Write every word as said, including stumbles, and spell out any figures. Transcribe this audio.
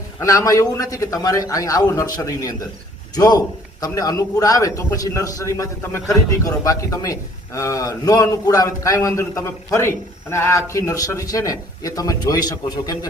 અને આમાં એવું નથી કે તમારે અહીં આવો નર્સરીની અંદર, જો તમને અનુકૂળ આવે તો પછી નર્સરીમાંથી તમે ખરીદી કરો, બાકી તમે અ, ન અનુકૂળ આવે તો કાંઈ વાંધો નહીં, તમે ફરી અને આ આખી નર્સરી છે ને એ તમે જોઈ શકો છો. કેમ કે.